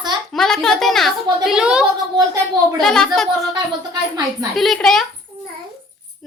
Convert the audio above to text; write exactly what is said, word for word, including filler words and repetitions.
मला कळतंय ना. कसं बोलतंय, पिलू. पोरगं बोलतंय बोबडं. हिचं चला आता- पोरगं काय बोलतं काहीच माहित नाही. पिलू, इकडे या.